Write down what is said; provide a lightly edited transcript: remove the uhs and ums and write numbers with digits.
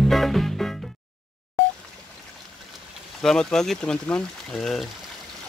Selamat pagi teman-teman.